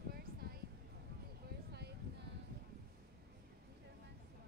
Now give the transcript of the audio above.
Riverside ng Fisherman's.